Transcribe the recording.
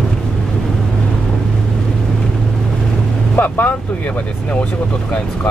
まあ、バンといえばですね、お仕事とかに使